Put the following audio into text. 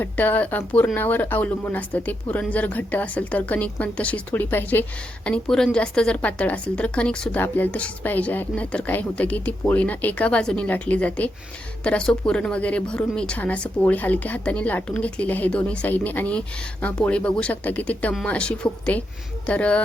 घट्ट पुरणावर अवलंबून असतं ते. पुरण जर घट्ट असेल तर कणिक पण तशीच थोडी पाहिजे आणि पुरण जास्त जर पातळ असेल तर कणिकसुद्धा आपल्याला तशीच पाहिजे आहे. नाहीतर काय होतं की ती पोळी ना एका बाजूने लाटली जाते. तर असं पुरण वगैरे भरून मी छान असं पोळी हलक्या हाताने लाटून घेतलेली आहे दोन्ही साईडने आणि पोळी बघू शकता की ती टम्म अशी फुगते. तर.